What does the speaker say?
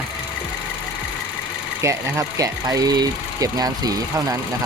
แกะนะครับ แกะไปเก็บงานสีเท่านั้นนะครับ